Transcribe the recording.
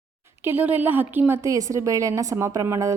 ಕೆಲವರೆಲ್ಲ ಅಕ್ಕಿ ಮತ್ತು ಹೆಸರುಬೇಳೆಯನ್ನು ಸಮ ಪ್ರಮಾಣದಲ್ಲಿ.